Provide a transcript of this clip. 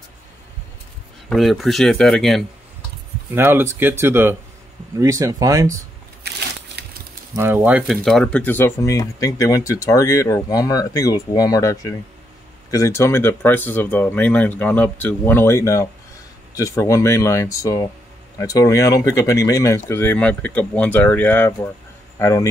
Really appreciate that again. Now let's get to the recent finds. My wife and daughter picked this up for me. I think they went to Target or Walmart. I think it was Walmart actually, because they told me the prices of the mainline's gone up to 108 now, just for one mainline. So I told them, yeah, I don't pick up any mainlines because they might pick up ones I already have or I don't need.